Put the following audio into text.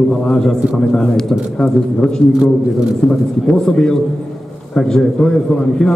Baláža si pamätáme aj z predchádzajúcich ročníkov, kde veľmi sympaticky pôsobil. Takže to je zdolaný finalista.